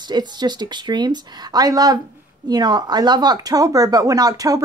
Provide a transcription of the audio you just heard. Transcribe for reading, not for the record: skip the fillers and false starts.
It's just extremes. I love, you know, I love October, but when October